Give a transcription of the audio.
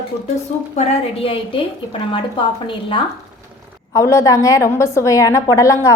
புட்டு சூப்பராக ரெடி ஆகிட்டு இப்போ நம்ம அடுப்பு ஆஃப் பண்ணிடலாம். அவ்வளோதாங்க, ரொம்ப சுவையான புடலங்காய்.